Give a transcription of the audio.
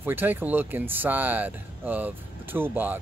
If we take a look inside of the toolbox,